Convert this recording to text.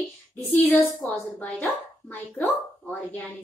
Diseases caused by the microorganisms.